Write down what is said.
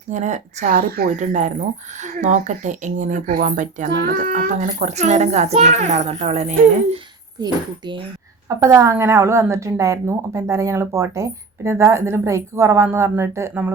ഇങ്ങനെ ചാറി പോയിട്ടുണ്ടായിരുന്നു. നോക്കട്ടെ എങ്ങനെ പോകാൻ പറ്റുക എന്നുള്ളത്. അപ്പം അങ്ങനെ കുറച്ച് നേരം കാത്തിരുന്നിട്ടുണ്ടായിരുന്നു കേട്ടോ അവളെ ഞാൻ പേരുക്കുട്ടിയെ. അപ്പോൾ അതാ അങ്ങനെ അവൾ വന്നിട്ടുണ്ടായിരുന്നു. അപ്പോൾ എന്തായാലും ഞങ്ങൾ പോട്ടെ. പിന്നെ ഇതാ ഇതിന് ബ്രേക്ക് കുറവാന്ന് പറഞ്ഞിട്ട് നമ്മൾ.